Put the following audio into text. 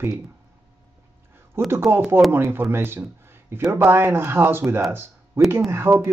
Who to call for more information? If you're buying a house with us, we can help you.